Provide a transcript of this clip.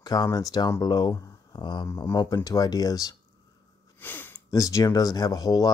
Comments down below. I'm open to ideas. This gym doesn't have a whole lot.